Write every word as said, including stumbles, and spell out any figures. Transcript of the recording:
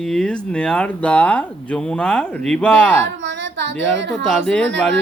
Is near the Jamuna River. Their মানে তাদের। দেয়ার তো তাদের house মানে। বাড়ি।